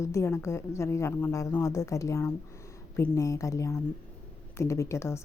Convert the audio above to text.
ഹൽദി കണക്ക് ചെറിയ ചടങ്ങുണ്ടായിരുന്നു. അത് കല്യാണം, പിന്നെ കല്യാണത്തിന്റെ പിറ്റേ ദിവസം.